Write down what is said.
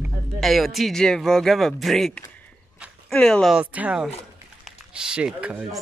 Hey yo, TJ, bro, give a break. Little ass town. Shit, cuz.